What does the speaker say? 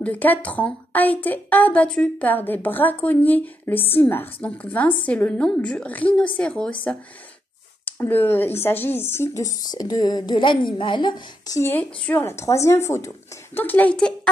De 4 ans, a été abattu par des braconniers le 6 mars. Donc Vince, c'est le nom du rhinocéros. Il s'agit ici de l'animal qui est sur la troisième photo. Donc il a été